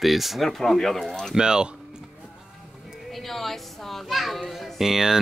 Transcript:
These. I'm gonna put on the other one. Mel. I know, I saw those. And.